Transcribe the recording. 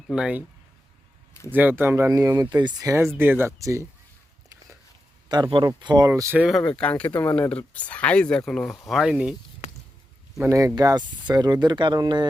নাই, যেহেতু আমরা নিয়মিতই সেচ দিয়ে যাচ্ছি। তারপরও ফল সেইভাবে কাঙ্ক্ষিত মানের সাইজ এখনো হয়নি, মানে গাছ রোদের কারণে।